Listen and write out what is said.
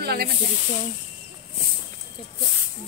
बिसोरखौ।